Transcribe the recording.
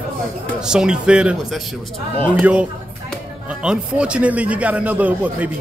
Sony Theater. That shit was tomorrow. New York. Unfortunately, you got another, what, maybe